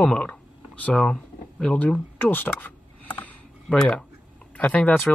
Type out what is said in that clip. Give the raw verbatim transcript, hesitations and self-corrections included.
Mode. So it'll do dual stuff. But yeah, I think that's really